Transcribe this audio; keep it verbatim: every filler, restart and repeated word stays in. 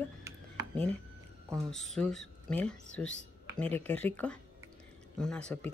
Mire, con sus, mire, sus, mire qué rico. Una sopita.